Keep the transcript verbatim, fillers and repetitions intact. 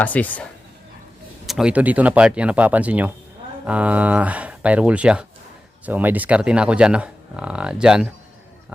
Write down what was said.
Chassis. O ito dito na part, yan napapansin nyo, ah, firewall siya. So may diskarte na ako dyan, no? Ah, dyan.